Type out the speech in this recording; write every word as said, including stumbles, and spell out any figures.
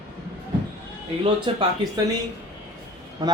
এগুলো হচ্ছে পাকিস্তানি। মানে।